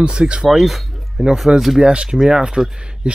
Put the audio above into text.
165. I know fellas will be asking me after, is